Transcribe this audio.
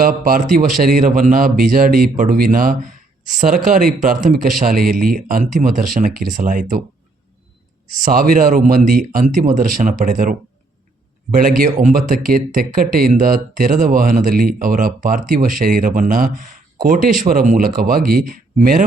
ಪಾರ್ಥಿವ ಶರೀರವನ್ನು ಬಿಜಾಡಿ ಪಡುವಿನ ಸರ್ಕಾರಿ ಪ್ರಾಥಮಿಕ ಶಾಲೆಯಲ್ಲಿ ಅಂತಿಮ ದರ್ಶನಕ್ಕಿರಿಸಲಾಯಿತು. ಸಾವಿರಾರು ಮಂದಿ ಅಂತಿಮ ದರ್ಶನ ಪಡೆದರು. ಬೆಳಗ್ಗೆ 9ಕ್ಕೆ ತೆಕ್ಕಟ್ಟೆಯಿಂದ ತೆರೆದ ವಾಹನದಲ್ಲಿ ಅವರ ಪಾರ್ಥಿವ ಶರೀರವನ್ನು ಕೋಟೇಶ್ವರ ಮೂಲಕವಾಗಿ.